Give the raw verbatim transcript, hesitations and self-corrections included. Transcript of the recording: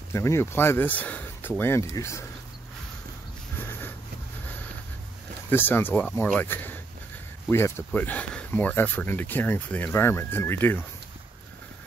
Now, when you apply this to land use, this sounds a lot more like we have to put more effort into caring for the environment than we do.